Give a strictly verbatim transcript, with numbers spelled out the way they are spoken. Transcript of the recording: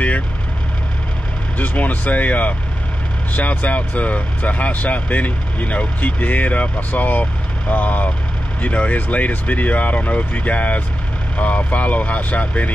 Here. Just want to say uh, shouts out to, to Hot Shot Benny. You know, keep your head up. I saw, uh, you know, his latest video. I don't know if you guys uh, follow Hot Shot Benny.